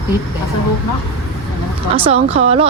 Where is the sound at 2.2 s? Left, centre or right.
Centre.